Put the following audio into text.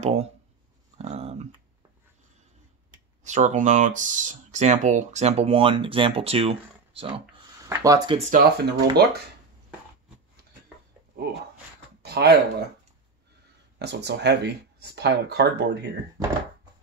Historical notes, example, example 1, example 2. So lots of good stuff in the rule book. Ooh, pile of, that's what's so heavy. This pile of cardboard here.